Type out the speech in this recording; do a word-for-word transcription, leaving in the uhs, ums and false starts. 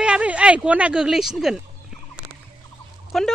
आबै ओइ गना गोग्लैसिनगोन। खन्द।